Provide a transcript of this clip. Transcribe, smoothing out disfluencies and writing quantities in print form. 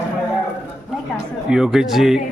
Yogesh ji.